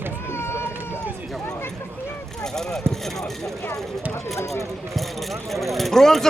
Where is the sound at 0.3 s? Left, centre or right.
Left.